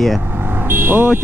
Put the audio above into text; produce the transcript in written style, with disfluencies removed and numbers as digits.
है। ओ।